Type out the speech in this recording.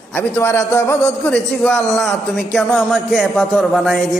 আমি তোমার এত ইবাদত করেছি গো আল্লাহ, তুমি কেন আমাকে পাথর বানাই দিলে?